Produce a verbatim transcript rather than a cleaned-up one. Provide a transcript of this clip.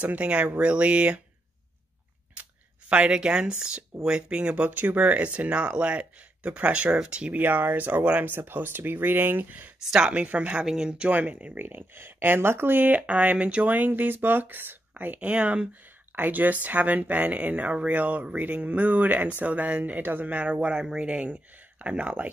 Something I really fight against with being a booktuber is to not let the pressure of T B Rs or what I'm supposed to be reading stop me from having enjoyment in reading. And luckily, I'm enjoying these books. I am. I just haven't been in a real reading mood, and so then it doesn't matter what I'm reading, I'm not liking.